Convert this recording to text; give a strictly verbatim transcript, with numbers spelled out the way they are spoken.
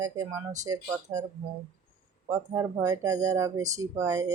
থাকে মানুষের কথার ভয়। কথার ভয়টা যারা বেশি পায়।